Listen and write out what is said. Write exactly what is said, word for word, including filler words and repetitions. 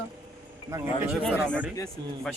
నాకు sir already.